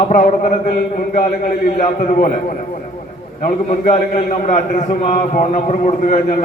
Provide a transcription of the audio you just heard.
ആ പ്രവർത്തനത്തിൽ മുൻകാലങ്ങളിൽ ഇല്ലാത്തതുപോലെ നമ്മൾക്ക് മുൻകാലങ്ങളിൽ നമ്മുടെ അഡ്രസ്സും ആ ഫോൺ നമ്പറും കൊടുത്തു കഴിഞ്ഞാൽ.